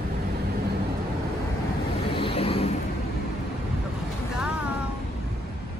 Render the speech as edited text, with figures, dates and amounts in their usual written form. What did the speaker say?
Go!